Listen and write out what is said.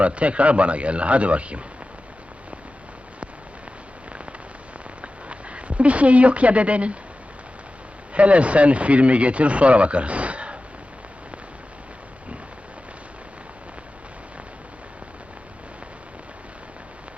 Tekrar bana gel, hadi bakayım. Bir şeyi yok ya bebenin. Hele sen filmi getir, sonra bakarız.